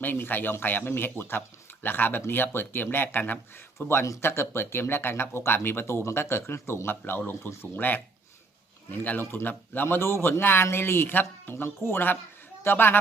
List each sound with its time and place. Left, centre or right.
0.0 s speech: left